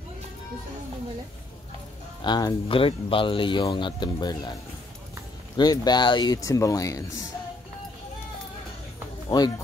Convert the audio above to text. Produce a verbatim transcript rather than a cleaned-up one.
Gusto mo bumili? Ah, Great Value nga Timberland. Great Value Timberlands. Oy.